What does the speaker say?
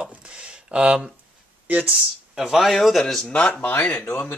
It's a Vaio that is not mine. I know I'm going